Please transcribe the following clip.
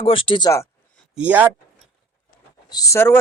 गोष्टीचा या सर्व.